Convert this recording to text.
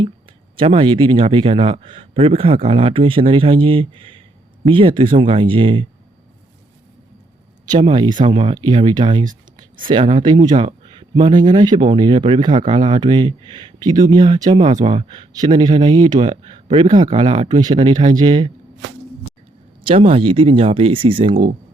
ကျန်းမာရေးအသိပညာပေးကဏ္ဍပဋိပက္ခကာလအတွင်းရှင်သန်နေထိုင်ခြင်းမိရက်သွေးဆုံးကိုင်ခြင်းကျန်းမာရေးဆောင်မှာ AR Times စစ်အာဏာသိမ်းမှုကြောင့်မြန်မာနိုင်ငံ၌ဖြစ်ပေါ်နေတဲ့ပဋိပက္ခကာလအတွင်းပြည်သူများကျန်းမာစွာရှင်သန်နေထိုင်နိုင်ရေးအတွက်ပဋိပက္ခကာလအတွင်းရှင်သန်နေထိုင်ခြင်းကျန်းမာရေးအသိပညာပေးအစီအစဉ်ကို။